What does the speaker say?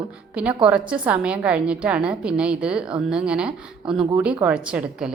പിന്നെ കുറച്ച് സമയം കഴിഞ്ഞിട്ടാണ് പിന്നെ ഇത് ഒന്നിങ്ങനെ ഒന്നും കൂടി കുഴച്ചെടുക്കൽ.